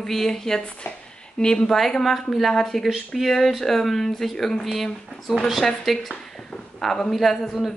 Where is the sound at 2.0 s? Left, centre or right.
Centre.